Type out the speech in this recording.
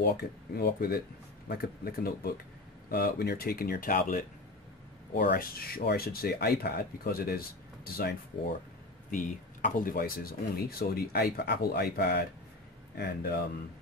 Walk with it like a notebook when you're taking your tablet, or I should say iPad, because it is designed for the Apple devices only. So the Apple iPad and